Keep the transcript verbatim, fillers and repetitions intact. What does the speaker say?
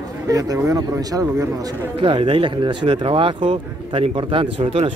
mediante el gobierno provincial al gobierno nacional. Claro, y de ahí la generación de trabajo tan importante, sobre todo en la